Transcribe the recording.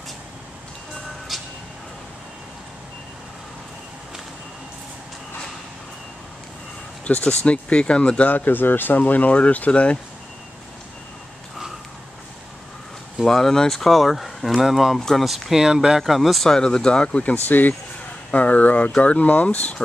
Just a sneak peek on the dock as they're assembling orders today. A lot of nice color. And then I'm going to pan back on this side of the dock. We can see our garden mums.